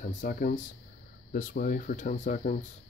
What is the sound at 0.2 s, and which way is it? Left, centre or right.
Speech, left.